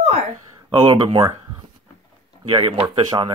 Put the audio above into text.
More. A little bit more. You gotta get more fish on there.